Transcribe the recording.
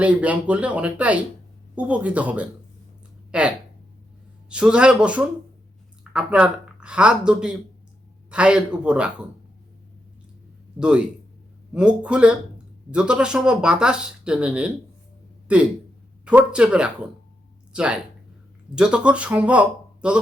এই ব্যায়াম করলে অনেকটাই উপকৃত হবেন। ১. সোজা হয়ে বসুন, আপনার হাত দুটি থাইয়ের উপর রাখুন। ২. মুখ খুলে যতটা সম্ভব বাতাস টেনে নিন। ৩. ঠোঁট চেপে রাখুন। ৪. যতক্ষণ সম্ভব।